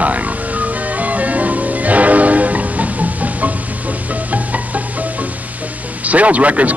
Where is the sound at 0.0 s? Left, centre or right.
Right.